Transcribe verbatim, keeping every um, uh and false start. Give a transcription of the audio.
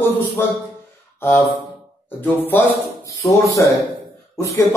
उस वक्त जो फर्स्ट सोर्स है उसके।